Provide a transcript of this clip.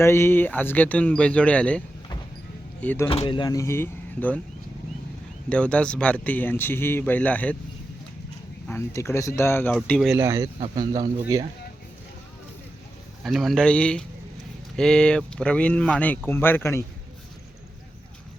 ही आजग्यातून बैलजोडी आले. ही दोन बैल आणि ही दोन देवदास भारती यांची ही बैलं आहेत. आणि तिकडे सुद्धा गावठी बैलं आहेत, आपण जाऊन बघूया. आणि मंडळी, हे प्रवीण माने कुंभारखणी.